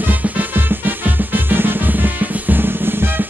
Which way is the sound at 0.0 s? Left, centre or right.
Right.